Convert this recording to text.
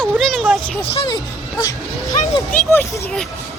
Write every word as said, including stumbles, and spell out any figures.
오르는 거야 지금 산을. 아, 산에서 뛰고 있어 지금.